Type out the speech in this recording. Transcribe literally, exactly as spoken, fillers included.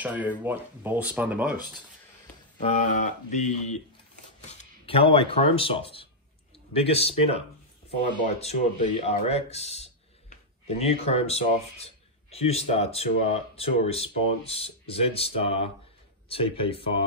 Show you what ball spun the most. Uh, the Callaway Chrome Soft, biggest spinner, followed by Tour B R X, the new Chrome Soft, Q-Star Tour, Tour Response, Z-Star, T P five.